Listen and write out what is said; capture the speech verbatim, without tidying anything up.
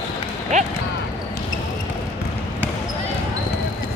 Yep.